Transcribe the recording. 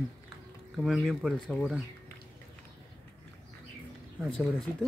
Comen bien por el sabor al sobrecito.